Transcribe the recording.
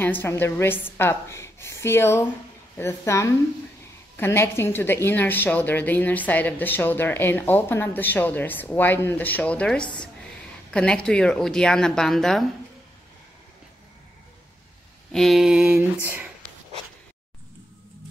Hands from the wrists up. Feel the thumb connecting to the inner shoulder, the inner side of the shoulder, and open up the shoulders, widen the shoulders, connect to your Uddiyana Bandha, and